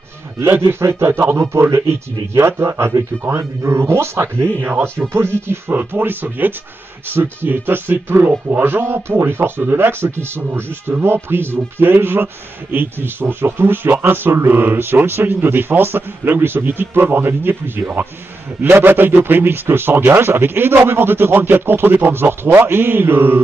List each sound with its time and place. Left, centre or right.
0.4 s a man's voice: right